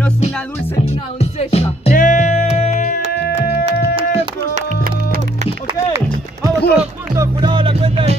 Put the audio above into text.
No es una dulce ni una doncella. ¡Tiempo! Ok, vamos todos juntos, jurado a la cuenta de